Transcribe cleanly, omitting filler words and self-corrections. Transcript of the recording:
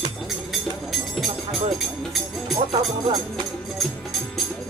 Thang bo. O tao tongo ba.